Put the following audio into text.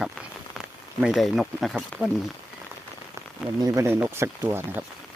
ครับ ไม่ได้นกนะครับ วันนี้ไม่ได้นกสักตัวนะครับ